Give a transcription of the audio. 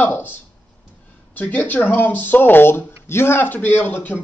Levels. To get your home sold, you have to be able to